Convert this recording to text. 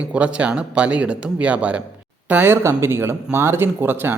കുറച്ചാണ് പലയിടത്തും വ്യാപാരം. ടയർ കമ്പനികളും മാർജിൻ കുറച്ചാണ്.